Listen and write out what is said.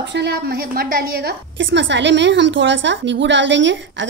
Optional है, आप मत डालिएगा। इस मसाले में हम थोड़ा सा नींबू डाल देंगे। अगर